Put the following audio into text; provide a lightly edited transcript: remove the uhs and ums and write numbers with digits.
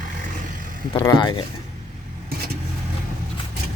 อันตรายแท้